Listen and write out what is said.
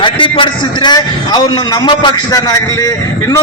ಅಡ್ಡಿಪಡಿಸಿದ್ರೆ ಅವ್ರನ್ನ ನಮ್ಮ ಪಕ್ಷದನಾಗಲಿ ಇನ್ನೊಂದು.